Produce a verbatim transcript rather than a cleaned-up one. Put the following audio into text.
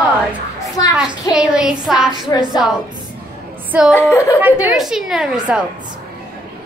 Slash Kayleigh slash results. So, cha dúirt sí na results.